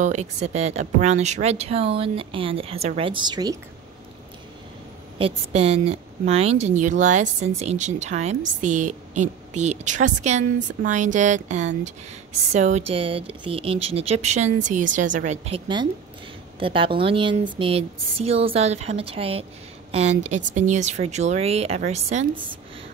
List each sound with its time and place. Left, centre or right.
0.0 s a woman's voice: right
5.2 s a woman's voice: right